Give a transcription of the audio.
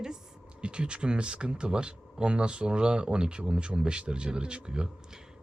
2-3 gün bir sıkıntı var. Ondan sonra 12, 13, 15 derecelere çıkıyor.